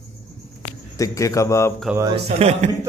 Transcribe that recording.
टिक्के कबाब खवाए।